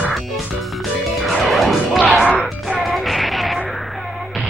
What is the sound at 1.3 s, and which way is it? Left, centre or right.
Music, centre.